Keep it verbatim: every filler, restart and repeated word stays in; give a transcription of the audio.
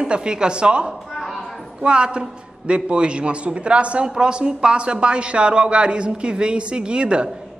Fica só quatro. Depois de uma subtração, o próximo passo é baixar o algarismo que vem em seguida.